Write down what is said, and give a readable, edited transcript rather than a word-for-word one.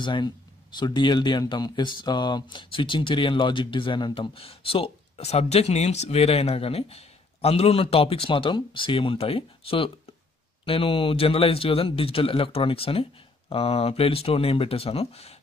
Design, so DLD అంటాం, switching theory and logic design అంటాం. So subject names వేరే అయినా కానీ అందులో ఉన్న టాపిక్స్ మాత్రం సేమ్ ఉంటాయి. సో నేను జనరలైజ్డ్ కదా డిజిటల్ ఎలక్ట్రానిక్స్ అని ప్లేలిస్ట్లో నేమ్ పెట్టేశాను.